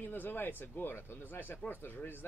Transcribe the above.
Не называется город, он называется просто.